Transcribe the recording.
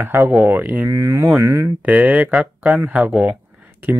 하고 인문 대각간하고.